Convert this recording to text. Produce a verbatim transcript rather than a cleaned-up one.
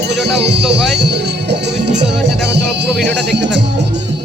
পুজোটা উদ্যোগ হয়, খুবই সুন্দর হয়েছে। দেখো, চলো পুরো ভিডিওটা দেখতে থাকো।